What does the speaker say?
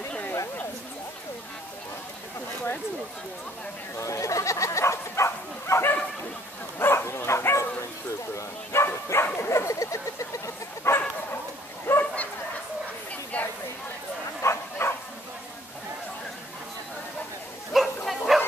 Okay. What? His wedding is together. Oh, yeah. We don't have enough ring crew for that.